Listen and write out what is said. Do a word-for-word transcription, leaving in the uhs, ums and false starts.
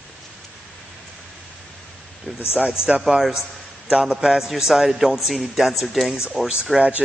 You have the side step bars. Down the passenger side, I don't see any dents or dings or scratches.